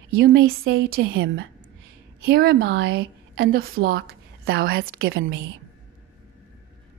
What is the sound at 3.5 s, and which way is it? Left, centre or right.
A woman's voice, right.